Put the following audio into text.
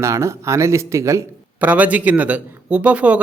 എന്നാണ് അനലിസ്റ്റുകൾ പ്രവചിക്കുന്നത്. ഉപഭോഗ.